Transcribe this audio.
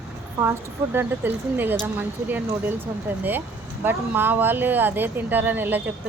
Fast food అంటే తెలిసిందే కదా, మంచూరియన్ నూడిల్స్ ఉంటుంది. బట్ మా వాళ్ళు అదే తింటారని ఎలా చెప్తున్నారు.